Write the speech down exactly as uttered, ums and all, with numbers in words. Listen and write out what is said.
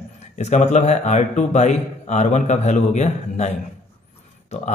इसका मतलब है R two by R one का वैल्यू हो गया नाइन। तो।